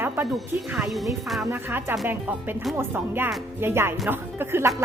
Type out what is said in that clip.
แล้วปลาดุกที่ขายอยู่ในฟาร์มนะคะ จะแบ่งออกเป็นทั้งหมด 2 อย่างใหญ่ๆเนาะก็คือหลัก